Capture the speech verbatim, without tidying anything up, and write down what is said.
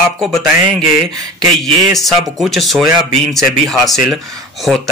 आपको बताएंगे कि ये सब कुछ सोयाबीन से भी हासिल होता।